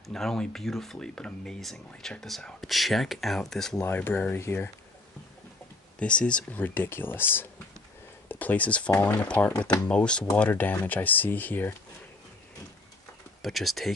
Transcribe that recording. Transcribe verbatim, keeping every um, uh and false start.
Not only beautifully, but amazingly. Check this out. Check out this library here. This is ridiculous. The place is falling apart with the most water damage I see here. But just take